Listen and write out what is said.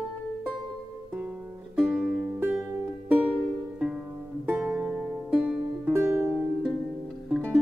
(no speech)